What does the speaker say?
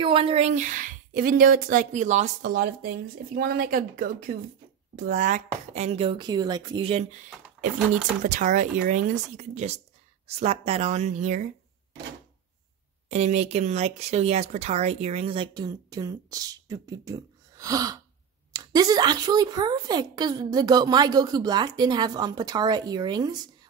You're wondering, even though it's like we lost a lot of things, if you want to make a Goku Black and Goku like fusion, if you need some Potara earrings, you could just slap that on here. And then make him like, so he has Potara earrings, like dun dun dun dun dun. This is actually perfect because my Goku Black didn't have Potara earrings.